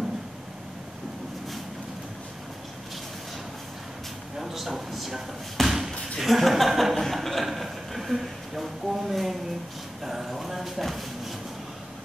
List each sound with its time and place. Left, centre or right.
4.4 s slam: centre
5.9 s chuckle: centre
10.0 s a sound: centre